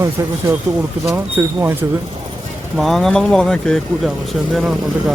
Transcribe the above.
പൈസയൊക്കെ ചേർത്ത് കൊടുത്തിട്ടാണ് ചെരുപ്പ് വാങ്ങിച്ചത്. വാങ്ങണമെന്ന് പറഞ്ഞാൽ കേൾക്കൂല, പക്ഷെ എന്ത് ചെയ്യാനാണ്, കൊണ്ട്.